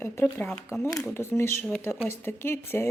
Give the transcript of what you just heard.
Приправками буду змішувати ось такі.